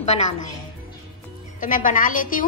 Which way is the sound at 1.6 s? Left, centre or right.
Left.